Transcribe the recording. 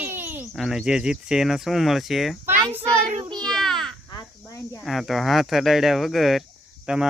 અને જે જીતશે એને શું મળશે? 500 રૂપિયા. હા, તો હાથ અડાડ્યા વગર તમારે.